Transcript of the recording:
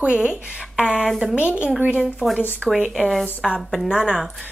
Kuih, and the main ingredient for this kuih is banana.